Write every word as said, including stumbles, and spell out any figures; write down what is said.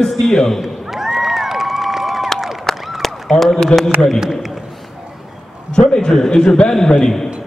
Castillo. Are the judges ready? Drum major, is your band ready?